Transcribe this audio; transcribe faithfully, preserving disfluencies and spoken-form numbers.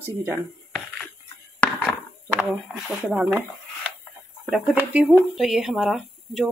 भी डन। तो इसको फिलहाल मैं रख देती हूँ। तो ये हमारा जो।